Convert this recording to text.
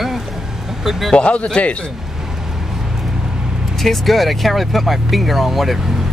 Well, how's it taste? It tastes good. I can't really put my finger on what it.